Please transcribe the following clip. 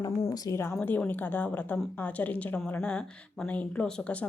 మనము శ్రీరామదేవుని కథ వ్రతం ఆచరించడం వలన మన ఇంట్లో సుఖ.